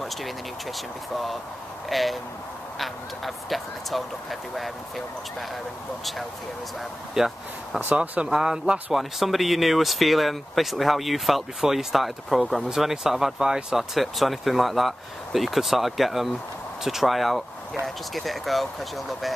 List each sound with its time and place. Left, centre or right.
1.1 s speech: centre
7.2 s speech: centre
7.9 s speech: right
8.3 s speech: centre